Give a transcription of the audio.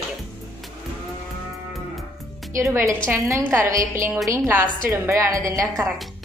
ഈ ഒരു വെളിച്ചെണ്ണയും കറിവേപ്പിലയും കൂടി ലാസ്റ്റ് ഇടുമ്പോഴാണ് ഇതിന്റെ കറക്റ്റ്.